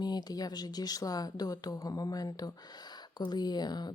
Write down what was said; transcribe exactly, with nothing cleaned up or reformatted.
Я вже дійшла до того моменту, коли.